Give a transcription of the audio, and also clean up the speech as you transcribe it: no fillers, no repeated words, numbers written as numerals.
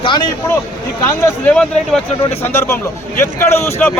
కానీ ఇప్పుడు ఈ కాంగ్రెస్ రేవంత్ రెడ్డి వచ్చినటువంటి సందర్భంలో ఎక్కడ చూసినా.